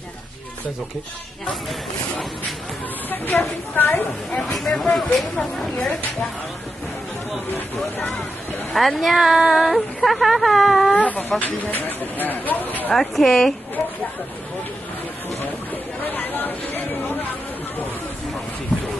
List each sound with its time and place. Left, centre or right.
3.1 s speech: left
4.3 s speech: centre
4.6 s speech: centre
8.7 s speech: centre
11.0 s speech: left
12.9 s speech: centre
16.1 s chatter: left